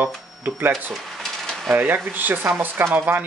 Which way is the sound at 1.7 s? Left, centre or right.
Right.